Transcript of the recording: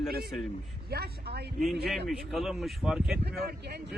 serilmiş. Yaş ayrımı İnceymiş, kalınmış fark etmiyor.